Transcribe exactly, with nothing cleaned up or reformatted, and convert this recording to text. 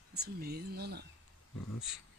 It's amazing, isn't it? It is.